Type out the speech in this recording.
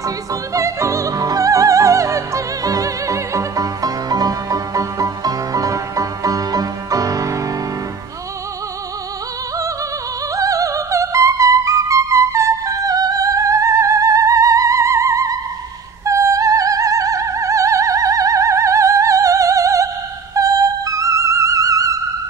Si, sol, mi, do, per te.